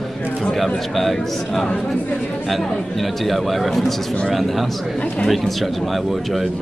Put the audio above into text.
From garbage bags and, you know, DIY references from around the house. And reconstructed my wardrobe.